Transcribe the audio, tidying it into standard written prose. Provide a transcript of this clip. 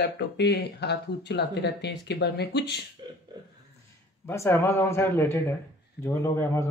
Laptop पे हाथ हूथ चलाते रहते हैं, इसके बारे में कुछ? बस अमेज़न से रिलेटेड है, जो लोग अमेज़न।